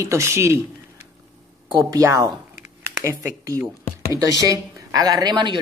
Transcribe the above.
Shiri, copiado, efectivo. Entonces, agarré, mano, y yo.